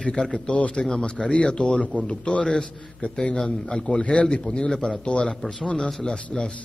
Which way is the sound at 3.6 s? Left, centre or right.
Left.